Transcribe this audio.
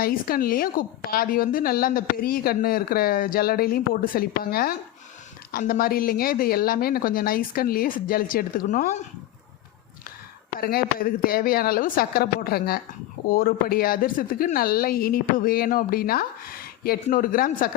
Nice கண்லேயும் பாதி வந்து நல்லா அந்த பெரிய கண் இருக்கிற ஜல்லடையிலையும் போட்டு சலிப்பாங்க. அந்த மாதிரி இல்லைங்க, இது எல்லாமே கொஞ்சம் நைஸ் கண்லேயே ஜலிச்சு எடுத்துக்கணும். பாருங்கள், இப்போ இதுக்கு தேவையான அளவு சர்க்கரை போடுறேங்க. ஒரு படி அதிரசத்துக்கு நல்ல இனிப்பு வேணும் அப்படின்னா 800 கிராம் சர்க்கரை.